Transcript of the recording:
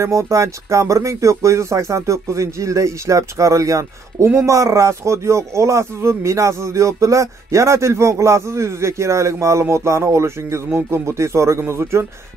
Remontdan chiqqan, 1989-yilda ishlab chiqarilgan. Umuman расход yo'q, olasiz u minasiz deyaptilar. Yana telefon qilasiz, o'zingizga kerakli ma'lumotlarni olishingiz mumkin bu tezkorligimiz uchun.